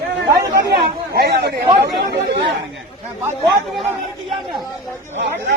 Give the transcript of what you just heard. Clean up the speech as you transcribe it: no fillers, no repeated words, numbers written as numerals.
கைது பண்ணியா? கோர்ட்டுக்கு.